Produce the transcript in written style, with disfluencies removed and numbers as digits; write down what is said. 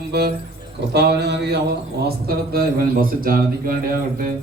മുമ്പ് കർത്താവിന് നൽകിയ വാസസ്ഥലത്ത് ഇവൻ വസിച്ചാനന്ദിക്കുവാനിടയാകട്ടെ.